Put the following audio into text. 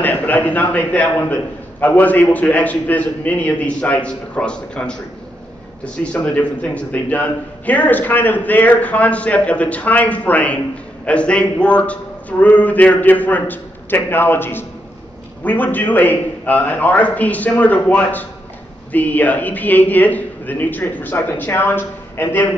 That, but I did not make that one, but I was able to actually visit many of these sites across the country to see some of the different things that they've done. Here is kind of their concept of the time frame as they worked through their different technologies. We would do an RFP similar to what the EPA did, the Nutrient Recycling Challenge, and then